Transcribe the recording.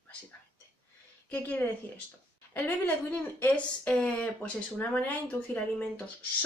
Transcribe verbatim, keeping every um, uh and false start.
básicamente. ¿Qué quiere decir esto? El Baby Led Weaning es, eh, pues es una manera de introducir alimentos.